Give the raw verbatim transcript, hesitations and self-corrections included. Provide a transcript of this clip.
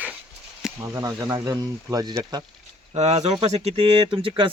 माझं नाव जनार्दन फुलाजी जगताप. अं, जवळपास हे किती तुमची?